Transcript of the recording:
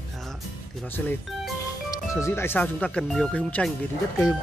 Đó, thì nó sẽ lên. Sở dĩ tại sao chúng ta cần nhiều cây húng chanh? Vì thứ nhất cây